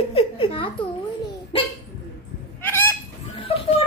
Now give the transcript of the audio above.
ആ തൂവല്.